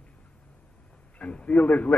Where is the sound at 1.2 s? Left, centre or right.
Left.